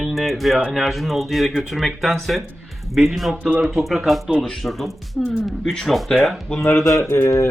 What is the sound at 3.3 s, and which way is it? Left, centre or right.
Speech, right.